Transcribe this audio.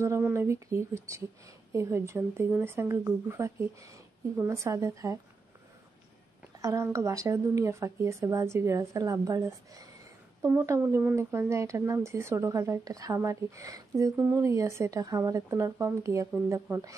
জোড়া মনে হয় বিক্রি করছি এই পর্যন্ত। এগুলোর সঙ্গে গুগু পাখি এগুলো ছাদে খায়। আর আমার বাসায় দুনিয়ার পাখি আছে, বাজিগার আছে, লাভবার্ড আছে। তো মোটামুটি মনে করেন যে এটার নাম দিয়েছি ছোটোখাটো একটা খামারি, যেহেতু মুরগি আছে এটা খামারের তো আর কম কি এখন দেখুন।